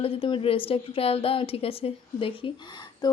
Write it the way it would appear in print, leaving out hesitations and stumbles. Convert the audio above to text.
যে তুমি ড্রেসটা একটু ট্রায়াল দাও, ঠিক আছে দেখি। তো।